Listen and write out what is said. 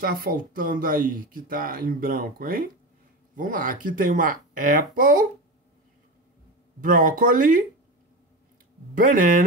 Está faltando aí, que está em branco, hein? Vamos lá, aqui tem uma apple, broccoli, banana.